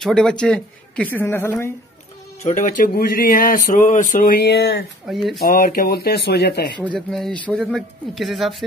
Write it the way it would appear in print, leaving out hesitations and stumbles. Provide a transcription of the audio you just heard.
छोटे बच्चे किस किस नस्ल में? छोटे बच्चे गुजरी हैं, सरोही हैं और ये और क्या बोलते हैं सोजत है। सोजत में, ये सोजत में किस हिसाब से?